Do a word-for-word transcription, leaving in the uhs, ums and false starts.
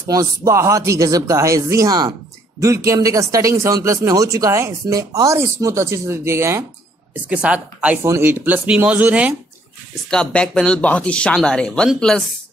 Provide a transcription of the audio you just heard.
Response बहुत ही गजब का है। जी हाँ, डुअल कैमरे का starting seven plus में हो चुका है। इसमें और स्मूथ अच्छे से दिए गए हैं। इसके साथ iPhone eight plus भी मौजूद है। इसका बैक पैनल बहुत ही शानदार है। One plus.